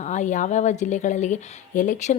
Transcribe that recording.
ಯಾವ್ಯಾವ ಜಿಲ್ಲೆಗಳಲ್ಲಿ ಎಲೆಕ್ಷನ್.